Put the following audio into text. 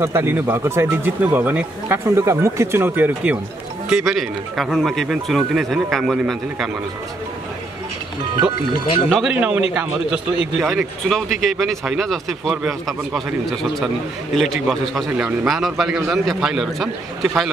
सत्ता लिनुभएको छ, यदि जित्नुभयो भने काठमाडौँका मुख्य चुनौतीहरू के हुन्? केही पनि होइन, काठमाडौँमा केही पनि चुनौती नै छैन, काम गर्ने मान्छेले काम गर्न सक्छ। नगरी नहुने कामहरू जस्तो एक दुई होइन, चुनौती केही पनि छैन। जस्तै फोहोर व्यवस्थापन कसरी हुन्छ सोध्छन्, इलेक्ट्रिक बसेस कसरी ल्याउने, महानगरपालिकामा जानु त्यहाँ फाइलहरू छन्, त्यो फाइल।